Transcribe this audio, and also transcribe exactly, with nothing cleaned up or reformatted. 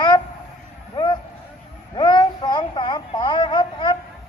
ครับ หนึ่งหนึ่งสองสามไปครับครับ